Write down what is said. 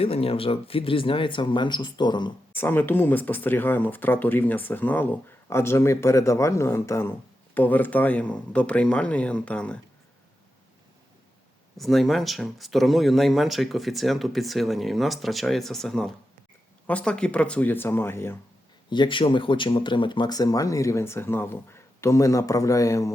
Вже відрізняється в меншу сторону. Саме тому ми спостерігаємо втрату рівня сигналу, адже ми передавальну антенну повертаємо до приймальної антени з найменшим стороною найменший коефіцієнту підсилення, і в нас втрачається сигнал. Ось так і працює ця магія. Якщо ми хочемо отримати максимальний рівень сигналу, то ми направляємо